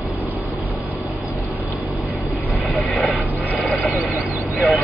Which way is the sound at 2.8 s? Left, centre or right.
Centre.